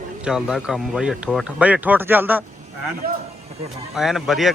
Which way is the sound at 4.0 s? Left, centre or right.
Centre.